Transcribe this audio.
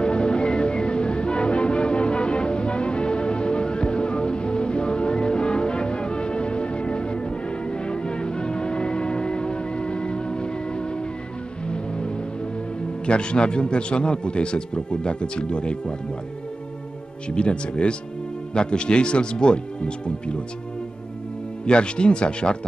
Chiar și un avion personal puteai să-ți procuri dacă ți-l doreai cu ardoare. Și, bineînțeles, dacă știai să-l zbori, cum spun piloții. Iar știința și arta.